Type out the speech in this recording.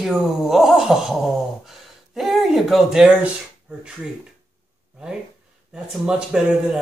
You. Oh, there you go. There's her treat, right? That's much better than